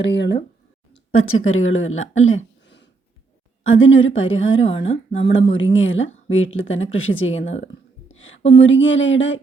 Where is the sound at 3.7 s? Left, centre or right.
Left.